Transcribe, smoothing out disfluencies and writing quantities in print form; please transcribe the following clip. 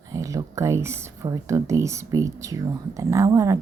Hello guys, for today's video. Tanawa ra.